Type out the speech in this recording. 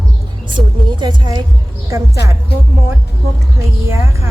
สูตรนี้จะใช้กำจัดพวกมด พวกเพลี้ยค่ะ